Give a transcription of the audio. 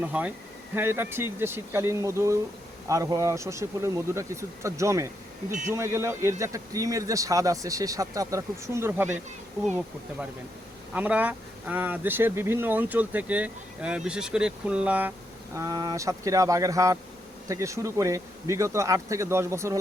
হয়। হ্যাঁ, এটা ঠিক যে শীতকালীন মধু আর সর্ষে ফুলের মধুটা কিছুটা জমে, কিন্তু জমে গেলেও এর যে একটা ক্রিমের যে স্বাদ আছে সেই স্বাদটা আপনারা খুব সুন্দরভাবে উপভোগ করতে পারবেন। আমরা দেশের বিভিন্ন অঞ্চল থেকে, বিশেষ করে খুলনা, সাতক্ষীরা, বাগেরহাট থেকে শুরু করে বিগত 8 থেকে 10 বছর।